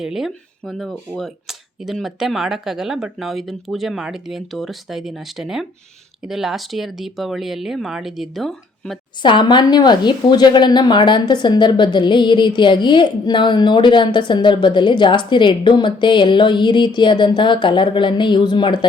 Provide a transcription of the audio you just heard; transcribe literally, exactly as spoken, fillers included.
ಹೇಳಿ ಒಂದು ಇದನ್ನು ಮತ್ತೆ ಮಾಡೋಕ್ಕಾಗಲ್ಲ, ಬಟ್ ನಾವು ಇದನ್ನು ಪೂಜೆ ಮಾಡಿದ್ವಿ ಅಂತ ತೋರಿಸ್ತಾ ಇದ್ದೀನಿ ಅಷ್ಟೇ. ಇದು ಲಾಸ್ಟ್ ಇಯರ್ ದೀಪಾವಳಿಯಲ್ಲಿ ಮಾಡಿದ್ದಿದ್ದು. ಮತ್ತು ಸಾಮಾನ್ಯವಾಗಿ ಪೂಜೆಗಳನ್ನು ಮಾಡೋಂಥ ಸಂದರ್ಭದಲ್ಲಿ ಈ ರೀತಿಯಾಗಿ ನಾವು ನೋಡಿರೋಂಥ ಸಂದರ್ಭದಲ್ಲಿ ಜಾಸ್ತಿ ರೆಡ್ಡು ಮತ್ತು ಎಲ್ಲೋ ಈ ರೀತಿಯಾದಂತಹ ಕಲರ್ಗಳನ್ನೇ ಯೂಸ್ ಮಾಡ್ತಾ.